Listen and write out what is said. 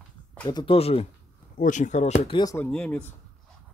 Это тоже очень хорошее кресло, немец.